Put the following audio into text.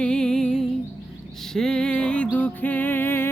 সেই দুঃখে।